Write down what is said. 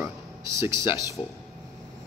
successful.